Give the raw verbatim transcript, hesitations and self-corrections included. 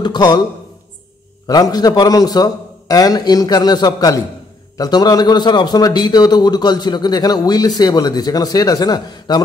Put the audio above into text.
Call Ramakrishna Paramahamsa an incarnation of Kali. তাহলে তোমরা অনেকে বলো, স্যার, অপশন ডিতেও তো উড কল ছিল, কিন্তু এখানে will say বলে দিয়েছে, এখানে সেড আছে না? তো আমরা।